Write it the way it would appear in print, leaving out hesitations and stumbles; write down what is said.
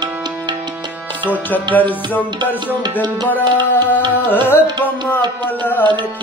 سوچه درځم درځم دلبره په ما په لاره.